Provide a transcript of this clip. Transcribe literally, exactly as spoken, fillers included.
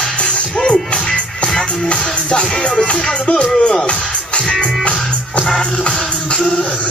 후. 자, 여러분, 스윙하는 분.